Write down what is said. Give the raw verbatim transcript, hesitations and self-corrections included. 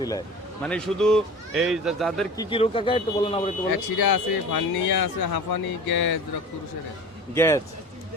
মানে শুধু এই যা- যাদের কি কি রোগ কাকা একটু বলেন আবার একটু বলেন। একশিরা আছে, ফান্নিয়া আছে, হাঁফানি, গ্যাস, রক্তরসের গ্যাস।